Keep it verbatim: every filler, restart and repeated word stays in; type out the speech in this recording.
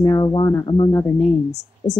Marijuana, among other names, is a